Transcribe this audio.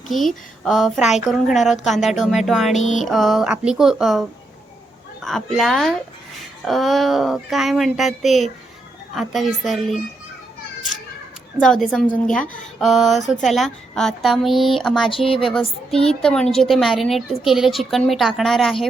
की फ्राय करून घेणार आहोत कांदा, टोमॅटो आणि आपला काय म्हणतात ते आता विसरली, जाऊ दे, समजून घ्या. सो चला, आता मी माझी व्यवस्थित म्हणजे ते मॅरिनेट केलेलं चिकन मी टाकणार आहे.